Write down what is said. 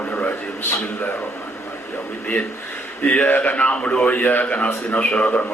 Bismillahirrahmanirrahim. Yaumiddin. Iyyaka na'budu wa iyyaka nasta'in. Shiratal.